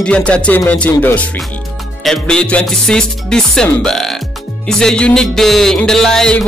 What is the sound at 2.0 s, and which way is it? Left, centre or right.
Music, centre.